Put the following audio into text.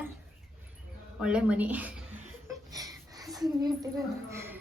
ಒಳ್ಳೆ ಮನಿ.